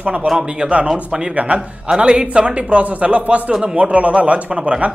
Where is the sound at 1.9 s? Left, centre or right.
Right.